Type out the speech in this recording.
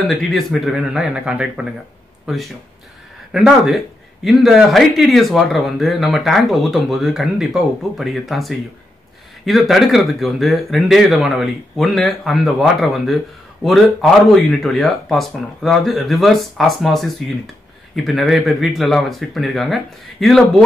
இந்த TDS metre வேணும்னா என்ன கான்டாக்ட் பண்ணுங்க. ஒரு விஷயம். ரெண்டாவது, இந்த ஹை டிடிஎஸ் வாட்டரை வந்து நம்ம டேங்க்ல ஊற்றும் போது கண்டிப்பாக உப்பு படிக்கத்தான் செய்யும். இதை தடுக்கிறதுக்கு வந்து ரெண்டே விதமான வழி. ஒன்று, அந்த வாட்டரை வந்து ஒரு ஆர்ஓ யூனிட் வழியாக பாஸ் பண்ணணும், அதாவது reverse osmosis unit. இப்போ நிறைய பேர் வீட்டிலலாம் வந்து ஃபிட் பண்ணியிருக்காங்க. இதில்.